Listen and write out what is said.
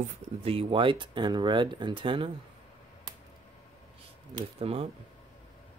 The white and red antenna, lift them up.